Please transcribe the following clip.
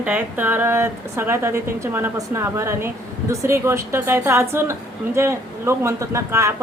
आहेत. तर सगळ्यात आधी त्यांच्या मनापासून आभार. आणि दुसरी गोष्ट काय, तर अजून म्हणजे लोक म्हणतात ना काय आपण.